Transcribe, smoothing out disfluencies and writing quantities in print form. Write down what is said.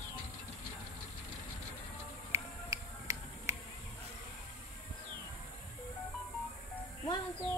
Muévanse.